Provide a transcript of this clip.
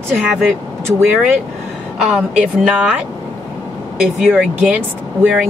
To have it, to wear it. If not, if you're against wearing